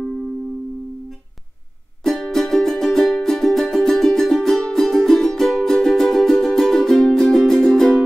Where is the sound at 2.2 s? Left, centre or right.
Centre.